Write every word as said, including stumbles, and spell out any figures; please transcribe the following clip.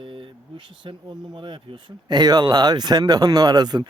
Bu işi sen on numara yapıyorsun. Eyvallah abi, sen de on numarasın.